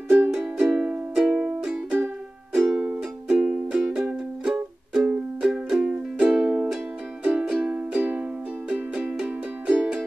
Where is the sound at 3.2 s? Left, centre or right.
Centre.